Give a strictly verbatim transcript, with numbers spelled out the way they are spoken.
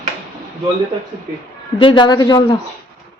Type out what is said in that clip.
জল দিতে। দে, দাদাকে জল দাও।